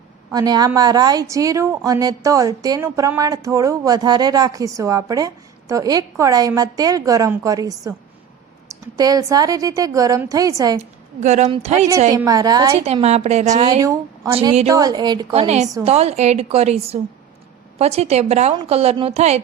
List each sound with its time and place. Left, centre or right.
0.3 s a woman's voice: centre
11.2 s a woman's voice: right
11.9 s a woman's voice: centre
13.8 s a woman's voice: centre